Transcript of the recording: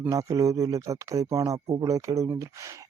નાખેલું હતું, એટલે તાત્કાલિક પાણ આપવું પડે ખેડૂત મિત્રો.